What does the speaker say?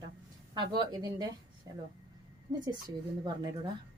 അപ്പോൾ ഇതിന്റെ ഹലോ, ഇതിന്റെ ചെസ്റ്റ് വീതി ഒന്ന് പറഞ്ഞുതരൂടാ.